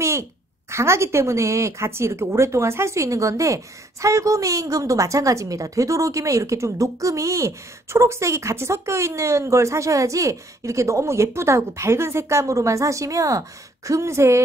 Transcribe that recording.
강하기 때문에 같이 이렇게 오랫동안 살 수 있는 건데 살구미임금도 마찬가지입니다. 되도록이면 이렇게 좀 녹금이 초록색이 같이 섞여 있는 걸 사셔야지 이렇게 너무 예쁘다고 밝은 색감으로만 사시면 금세